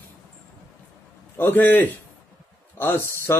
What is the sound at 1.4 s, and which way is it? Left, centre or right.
Speech, left.